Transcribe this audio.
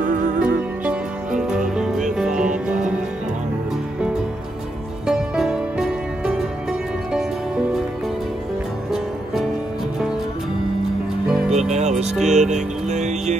I love you with all my heart. But now it's getting late.